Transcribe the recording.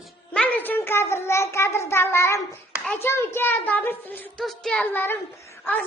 Men uchun qadrli qadrdonlarim, aka uka, do'st yorlarim.